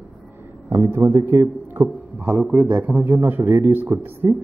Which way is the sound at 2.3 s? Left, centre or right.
Right.